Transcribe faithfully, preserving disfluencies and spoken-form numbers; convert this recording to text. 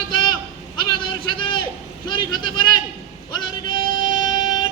আমাদের সাথে শরীক হতে পারেন।